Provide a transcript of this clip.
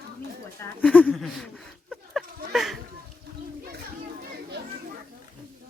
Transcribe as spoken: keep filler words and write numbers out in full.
มีหัวตา